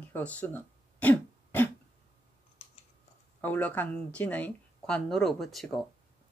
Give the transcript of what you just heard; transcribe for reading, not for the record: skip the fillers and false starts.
효수는 아울러 강진의 관노로 붙이고.